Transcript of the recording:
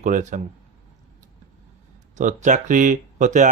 করেছেন। তো চাকরি হতে।